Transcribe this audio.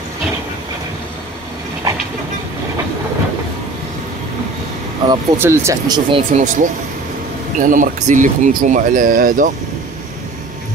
أنا بقيت حتى لتحت نشوفهم فين وصلوا، لأن مركزين لكم نتوما على هذا.